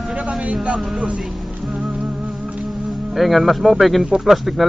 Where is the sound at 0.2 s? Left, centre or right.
Right.